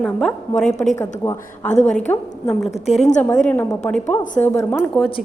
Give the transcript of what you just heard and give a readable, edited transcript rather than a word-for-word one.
நம்ம முறைப்படி கற்றுக்குவோம். அது வரைக்கும் நம்மளுக்கு தெரிஞ்ச மாதிரி நம்ம படிப்போம். சிவபெருமான் கோச்சி.